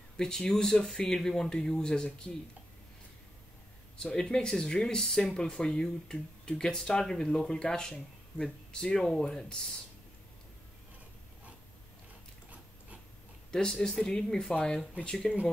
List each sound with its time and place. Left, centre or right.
0.2 s speech: centre
4.0 s speech: centre
13.5 s speech: centre
15.3 s speech: centre